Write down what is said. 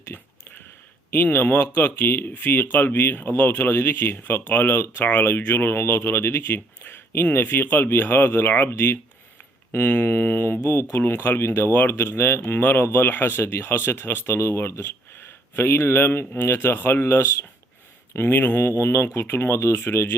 İnne muhakkak ki fi kalbi, Allahu Teala dedi ki, fekale Teala, yüce olan Allahu Teala dedi ki, inne fi kalbi hazel abdi, bu kulun kalbinde vardır ne? Maradal hasedi, haset hastalığı vardır. Fe illem yetehallas minhu, ondan kurtulmadığı sürece.